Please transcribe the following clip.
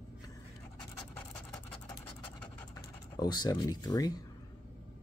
073.